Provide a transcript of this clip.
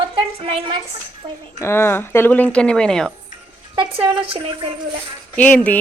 మొత్తం 9 మార్క్స్ పోయినాయి. తెలుగులో ఇంకెన్ని పోయినాయో? 37 వచ్చినాయి తెలుగులో. ఏంది?